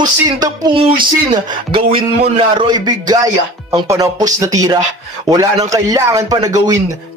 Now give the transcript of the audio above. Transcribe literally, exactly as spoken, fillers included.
Tapusin, tapusin! Gawin mo na, Roy Bigaya, ang panapos na tira. Wala nang kailangan pa na gawin.